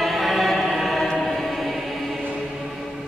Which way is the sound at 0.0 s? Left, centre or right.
Centre.